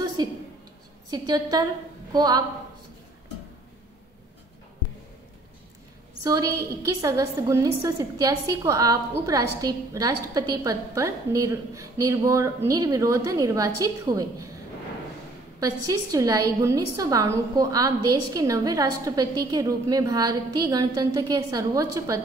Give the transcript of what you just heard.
1977 को आप 21 अगस्त 1987 को आप उपराष्ट्रपति पद पर निर्विरोध निर्वाचित हुए। 25 जुलाई 1992 को आप देश के 9वें राष्ट्रपति के रूप में भारतीय गणतंत्र के सर्वोच्च पद।